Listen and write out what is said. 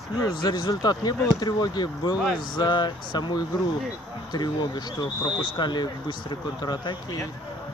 Ну, за результат не было тревоги, было за саму игру тревога, что пропускали быстрые контратаки.